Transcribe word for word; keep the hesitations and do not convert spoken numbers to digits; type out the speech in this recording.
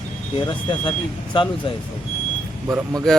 ते रस्त्यासाठी चालूच आहे सर. बरं, मग.